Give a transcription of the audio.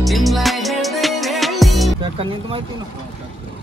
Pack करनी है तुम्हारी तीनों?